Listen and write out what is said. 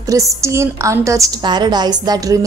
Pristine, untouched paradise that remains.